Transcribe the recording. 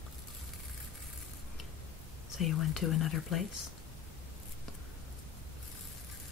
So you went to another place?